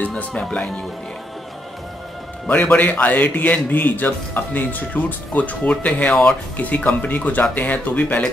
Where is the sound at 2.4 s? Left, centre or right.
Centre.